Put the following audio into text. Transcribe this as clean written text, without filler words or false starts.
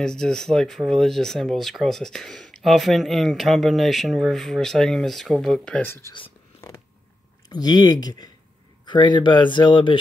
His dislike for religious symbols, crosses, often in combination with reciting mystical book passages. Yig, created by Zella.